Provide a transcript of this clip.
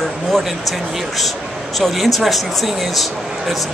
More than 10 years. So the interesting thing is that